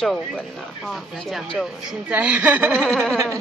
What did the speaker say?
皱纹了啊，不要这样，皱纹。现在。